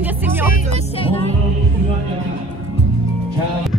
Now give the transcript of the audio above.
Sesim yoktu.